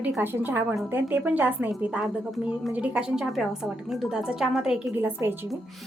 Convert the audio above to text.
Decoction चहा बनवते आणि ते पण जास्त नाही पित, अर्ध कप मी म्हणजे डिकाशन चहा प्यावा असं वाटत नाही. दुधाचा चहा मात्र एक एक गिलास प्यायची मी.